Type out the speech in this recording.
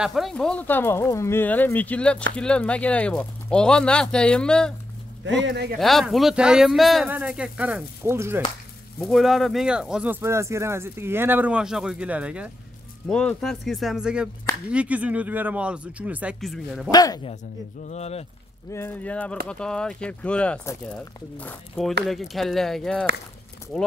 Gapiring, bo'ldi, tamom. U hali mikillab chikillab nima keragi bor? Og'a, narx tayinmi? Tayin aka. Ha, puli tayinmi? Mana aka, qarang, qo'lni shulang. Bu qo'ylarni menga ozmoz foydasi kerak emas. Ertaga yana bir mashina qo'yib keladi aka. Mol tars kelsamiz aka, 200 ming o'tib beraman olasiz, 3 million 800 ming yana. Barakasini bersin. Uni hali men yana bir qator kelib ko'rasiz akalar. Qo'ydi, lekin kallaga.